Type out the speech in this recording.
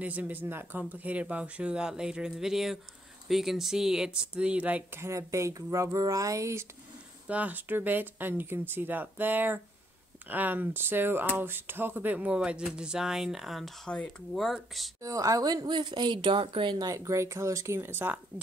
Isn't that complicated, but I'll show that later in the video. But you can see it's the like kind of big rubberised blaster bit, and you can see that there. And so I'll talk a bit more about the design and how it works. So I went with a dark grey and light grey colour scheme, as that